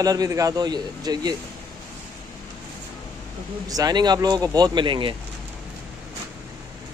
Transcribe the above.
Colour भी दिखा दो। ये डिज़ाइनिंग आप लोगों को बहुत मिलेंगे।